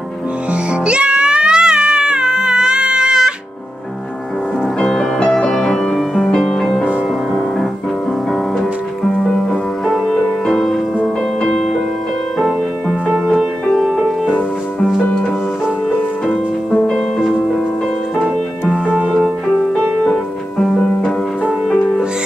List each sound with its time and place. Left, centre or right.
0.5 s music: right
4.7 s music: centre
5.9 s music: centre
6.3 s music: centre
9.2 s music: centre
11.0 s music: left
16.3 s music: centre
21.6 s music: left